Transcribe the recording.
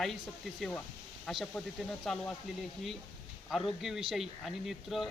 साई सत्यसेवा अशा पद्धतीनं चालू असलेली ही आरोग्यविषयी आणि नेत्र.